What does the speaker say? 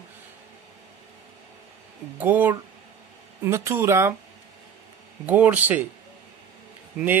Nathuram Godse ने।